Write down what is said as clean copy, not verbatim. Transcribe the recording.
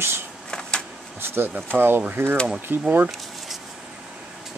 I'll set in a pile over here on my keyboard.